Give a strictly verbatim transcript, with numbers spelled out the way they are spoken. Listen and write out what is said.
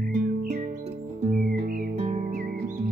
(no speech)